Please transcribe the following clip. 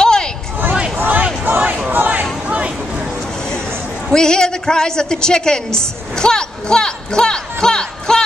Oink. Oink, oink, oink, oink, oink. We hear the cries of the chickens. Cluck, cluck, cluck, cluck, cluck.